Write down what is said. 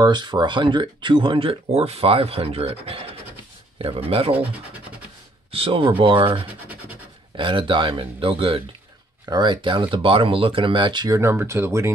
First for 100, 200, or 500. You have a metal, silver bar, and a diamond. No good. All right, down at the bottom, we're looking to match your number to the winning